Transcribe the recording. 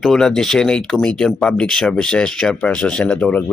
Tulad ni Senate Committee on Public Services Chairperson Senador.